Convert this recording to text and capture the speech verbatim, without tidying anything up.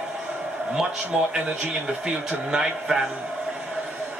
Much more energy in the field tonight than